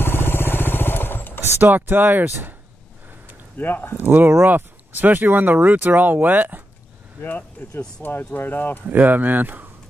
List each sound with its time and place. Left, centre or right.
0.0 s vehicle: left
1.4 s speech: right
3.5 s speech: left
3.9 s speech: right
7.2 s speech: left
8.8 s speech: right